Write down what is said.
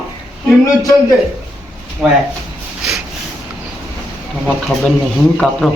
એમનું જ છે ને તે. ઓય, તને ખબર નહીં કે આપણે.